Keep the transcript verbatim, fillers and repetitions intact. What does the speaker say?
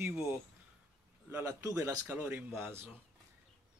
La lattuga e la scalora in vaso.